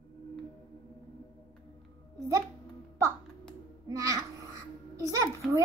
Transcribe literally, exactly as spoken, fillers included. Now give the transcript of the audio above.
Is that but now? Is that real?